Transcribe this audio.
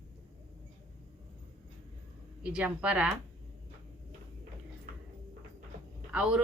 ಈ ಜಂಪರ ಅವರು.